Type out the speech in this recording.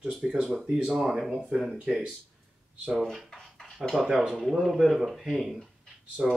just because with these on, it won't fit in the case. So I thought that was a little bit of a pain. So